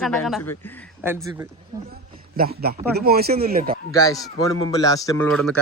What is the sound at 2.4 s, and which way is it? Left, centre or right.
A man's voice, right.